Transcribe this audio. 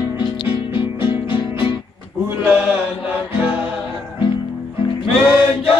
Bulan akan menjadi.